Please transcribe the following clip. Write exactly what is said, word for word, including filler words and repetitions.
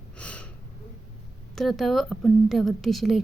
तर आता आपण त्यावरती शिलाई.